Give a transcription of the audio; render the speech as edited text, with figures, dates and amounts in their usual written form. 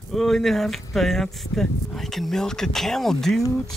Өө, энэ харалтай янзтай. I can milk a camel, dude.